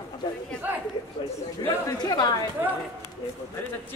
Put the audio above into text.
पीछे भाई।